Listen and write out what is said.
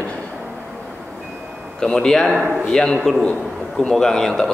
Kemudian yang kedua, hukum orang yang tak.